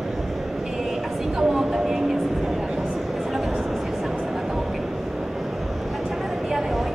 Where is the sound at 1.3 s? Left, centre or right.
Centre.